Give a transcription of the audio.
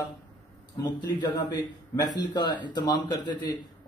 मुख्तलिफ जगह पे महफिल का एहतमाम करते थे।